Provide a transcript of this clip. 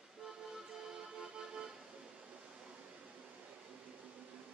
(no speech)